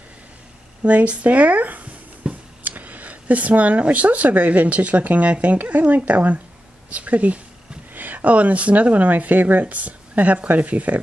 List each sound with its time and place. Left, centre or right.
0.8 s speech: right
2.2 s tick-tock: centre
2.6 s speech: right